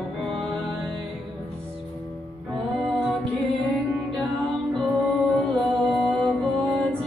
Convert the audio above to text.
Wives. Walking down boulevards.